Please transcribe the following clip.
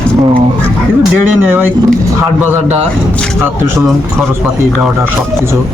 ও। কিন্তু দেড়ে নেয় ওই হাট বাজারটা, আত্মীয় স্বজন খরচপাতি দেওয়াটা সব কিছু।